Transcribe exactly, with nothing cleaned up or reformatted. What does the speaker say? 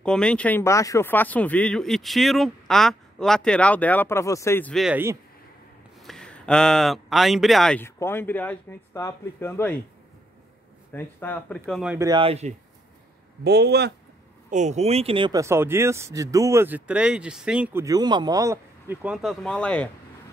Comente aí embaixo, eu faço um vídeo e tiro a lateral dela para vocês verem aí uh, a embreagem. Qual a embreagem que a gente está aplicando aí? A gente está aplicando uma embreagem boa ou ruim, que nem o pessoal diz, de duas, de três, de cinco, de uma mola, de quantas molas é.